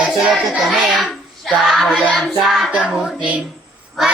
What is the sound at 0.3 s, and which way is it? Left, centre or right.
Child singing, centre.